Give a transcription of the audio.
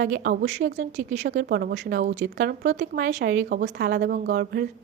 আগে অবশ্যই একজন চিকিৎসকের পরামর্শ নেওয়া উচিত, কারণ প্রত্যেক মায়ের শারীরিক অবস্থা আলাদা এবং গর্ভের।